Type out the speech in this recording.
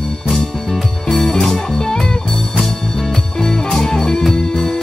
(no speech)